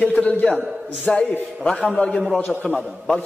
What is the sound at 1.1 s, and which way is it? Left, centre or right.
A man's voice, centre.